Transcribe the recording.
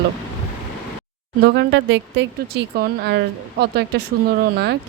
দোকানটা দেখতে একটু চিকন আর অত একটা সুন্দরও না।